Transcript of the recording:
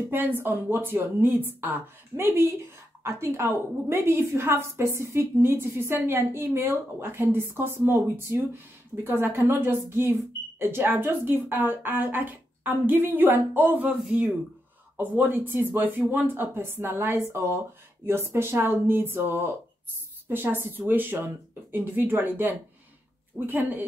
Depends on what your needs are. Maybe if you have specific needs, if you send me an email, I can discuss more with you, because I cannot just give, I'm giving you an overview of what it is. But if you want a personalized or your special needs or special situation individually, then we can.